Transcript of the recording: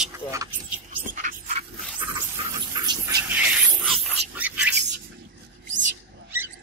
Так.